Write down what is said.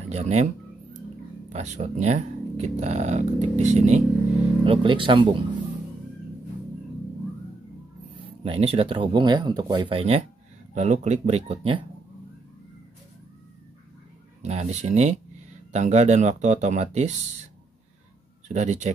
Janem, passwordnya kita ketik di sini, lalu klik sambung. Nah, ini sudah terhubung ya untuk WiFi-nya. Lalu klik berikutnya. Nah, di sini tanggal dan waktu otomatis sudah dicek.